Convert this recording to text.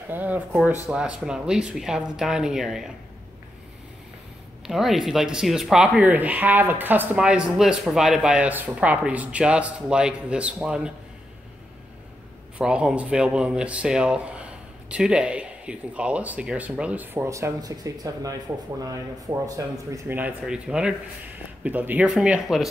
And of course, last but not least, we have the dining area. All right, if you'd like to see this property or have a customized list provided by us for properties just like this one, for all homes available in this sale today, you can call us, the Garrison Brothers, 407-687-9449 or 407-339-3200. We'd love to hear from you. Let us